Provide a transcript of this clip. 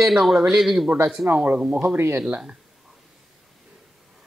அவங்கள வெளியே தூக்கி போட்டாச்சுன்னா அவங்களுக்கு முகவரியே இல்லை.